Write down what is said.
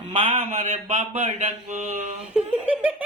মা আমারে বাবা ডাকবো।